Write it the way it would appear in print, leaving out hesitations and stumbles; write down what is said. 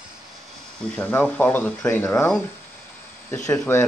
We shall now follow the train around. This is where